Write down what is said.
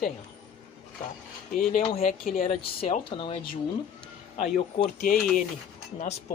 Tem, ó, tá? Ele é um rack que ele era de Celta, não é de Uno. Aí eu cortei ele nas